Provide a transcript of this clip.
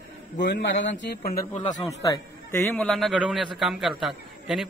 गोविंद महाराजांची पंढरपूरला संस्था आहे, तेही मुलांना घडवण्याचं काम करतात. त्यांनी.